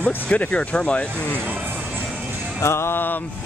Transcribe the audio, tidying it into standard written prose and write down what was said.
Looks good if you're a termite.